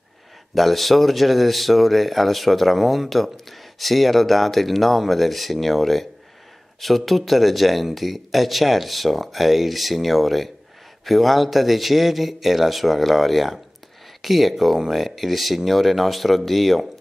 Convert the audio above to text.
Dal sorgere del sole al suo tramonto sia lodato il nome del Signore. Su tutte le genti eccelso è il Signore, più alta dei cieli è la sua gloria. Chi è come il Signore nostro Dio,